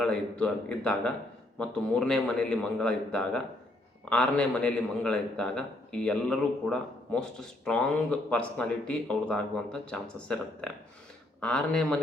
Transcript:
ಇದ್ದಾಗ ಮತ್ತು ಮೂರನೇ ಮನೆಯಲ್ಲಿ ಮಂಗಳ ಇದ್ದಾಗ, ಆರನೇ ಮನೆಯಲ್ಲಿ ಮಂಗಳ ಇದ್ದಾಗ ಈ ಎಲ್ಲರೂ ಕೂಡ most strong personality ಅವ್ರದ್ದಾಗುವಂಥ chances ಇರುತ್ತೆ. ಆರನೇ ಮನೆ.